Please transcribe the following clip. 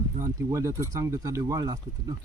आणि ती वल्या तर चांगलं चाललं वाळलं असतं तर ना.